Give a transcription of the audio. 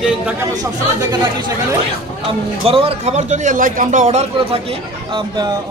যাকে আমরা সবসময় দেখে থাকি সেখানে ঘরোয়ার খাবার যদি লাইক আমরা অর্ডার করে থাকি।